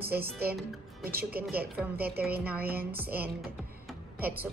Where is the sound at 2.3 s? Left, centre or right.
Centre.